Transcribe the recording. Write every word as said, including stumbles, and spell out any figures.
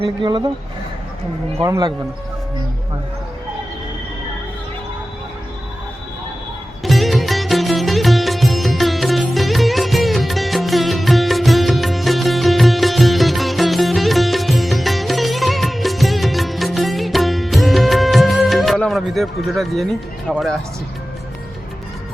কি বলো তো, গরম লাগবে না। হ্যাঁ। চলো আমরা ভিতরে পুজোটা দিয়ে নিই, আবার আসছি।